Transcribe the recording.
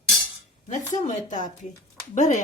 На цьому етапі беремо.